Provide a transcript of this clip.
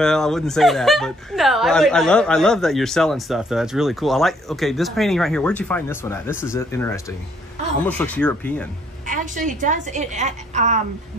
Well, I wouldn't say that, but no, I love that you're selling stuff though. That's really cool. I like, okay, this painting right here. Where'd you find this one at? This is interesting. Oh. Almost looks European. Actually, it does. It.